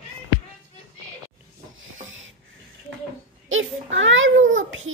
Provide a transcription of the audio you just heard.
If I will appear.